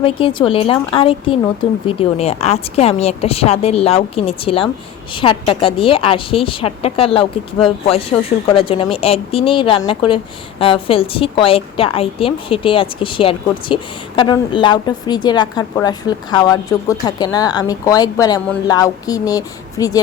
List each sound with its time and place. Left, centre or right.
0.0 s a woman's voice: left
8.5 s a woman's voice: left